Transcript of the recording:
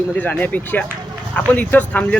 मध्ये जाण्यापेक्षा आपण इथंच थांबले.